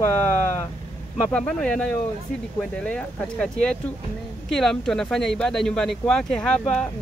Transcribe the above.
Kwa mapambano yanayozidi kuendelea katikati yetu, kila mtu anafanya ibada nyumbani kwake hapa.